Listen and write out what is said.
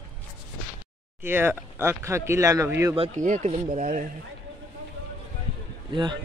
તે આખા કિલ્લાનો વ્યૂ બાકી એક નંબર આવે છે.